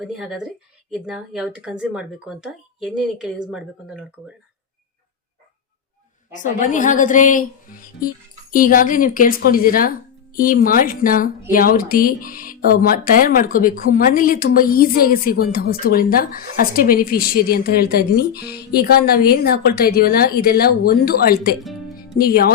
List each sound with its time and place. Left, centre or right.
0.0 s speech: centre
6.3 s a woman's voice: left
21.6 s music: centre
22.1 s a woman's voice: left